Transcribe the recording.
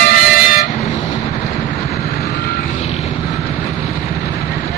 (no speech)